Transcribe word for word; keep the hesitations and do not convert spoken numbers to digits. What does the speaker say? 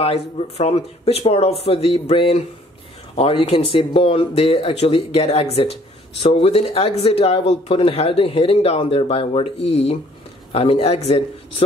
From which part of the brain, or you can say bone, they actually get exit. So within exit, I will put in heading, heading down there by word E, I mean exit. So.